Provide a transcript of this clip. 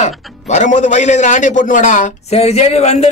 வரும்போது வயல எதுல ஆண்டிய போட்டுன்னு வாடா. சரி சரி வந்து.